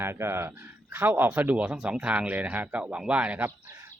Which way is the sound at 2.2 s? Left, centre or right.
Right.